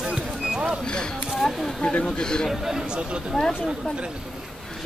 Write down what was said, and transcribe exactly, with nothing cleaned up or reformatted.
Que tengo que tirar. Nosotros tenemos.